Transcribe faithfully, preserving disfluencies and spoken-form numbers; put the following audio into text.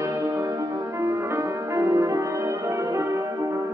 (no speech)